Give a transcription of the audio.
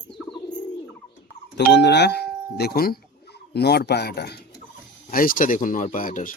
তো বন্ধুরা দেখুন নর পায়াটা, আইসটা দেখুন নর পায়াটার।